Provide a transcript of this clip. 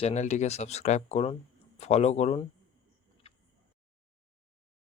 চ্যানেলটিকে সাবস্ক্রাইব করুন, ফলো করুন।